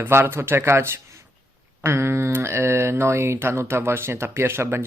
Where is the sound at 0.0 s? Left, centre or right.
Right.